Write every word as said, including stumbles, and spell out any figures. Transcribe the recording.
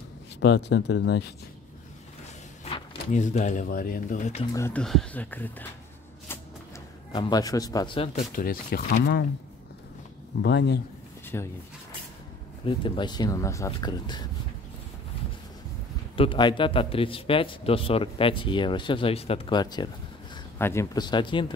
Спа-центр, значит, не сдали в аренду в этом году, закрыто. Там большой спа-центр, турецкий хамам, баня, все есть. Крытый бассейн у нас открыт. Тут aidat от тридцати пяти до сорока пяти евро. Все зависит от квартиры. один плюс один.